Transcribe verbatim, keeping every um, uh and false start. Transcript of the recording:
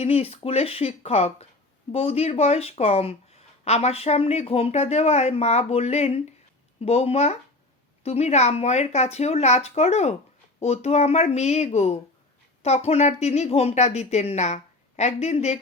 তিনি স্কুলের শিক্ষক। বৌদির বয়স কম। আমার সামনে ঘোমটা দেওয়ায় মা বললেন, বৌমা তুমি রামময়ের কাছেও লাজ করো, ও তো আমার মেয়ে গো। তখন আর তিনি ঘোমটা দিতেন না। একদিন দেখ।